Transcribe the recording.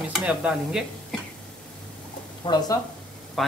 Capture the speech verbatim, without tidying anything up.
इसमें अब डालेंगे थोड़ा सा।